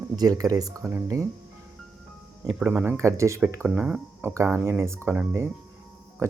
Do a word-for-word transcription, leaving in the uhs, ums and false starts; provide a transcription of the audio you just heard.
జీలకర్ర వేసుకోవాలండి. ఇప్పుడు మనం కట్ చేసి పెట్టుకున్న ఒక ఆనియన్ వేసుకోవాలండి.